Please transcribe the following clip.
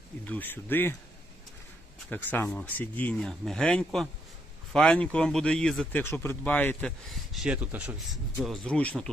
Іду сюди. Так само сидіння м'ягенько. Файненько вам буде їздити, якщо придбаєте. Ще тут щось зручно тут.